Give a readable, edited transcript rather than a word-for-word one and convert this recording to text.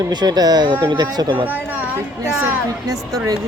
বিষয়টা তুমি দেখছো তোমার? ফিটনেস তো।